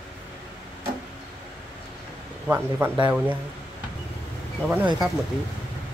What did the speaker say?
Vặn thì vặn đều nha. Nó vẫn hơi thấp một tí.